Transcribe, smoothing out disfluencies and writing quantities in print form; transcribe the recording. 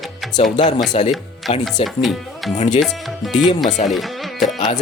चवदार मसाले आणि चटणी म्हणजेच DM मसाले. तर आज.